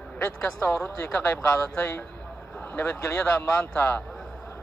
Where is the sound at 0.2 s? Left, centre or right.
Left.